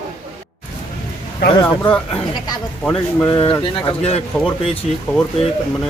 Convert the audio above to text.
হ্যাঁ, আমরা অনেক মানে আজকে খবর পেয়েছি, খবর পেয়ে মানে।